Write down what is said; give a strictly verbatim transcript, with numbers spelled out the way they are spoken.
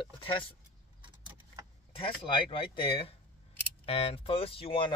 Test, test light right there. And first you wanna